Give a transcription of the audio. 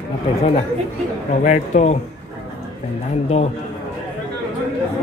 La persona, Roberto, Fernando.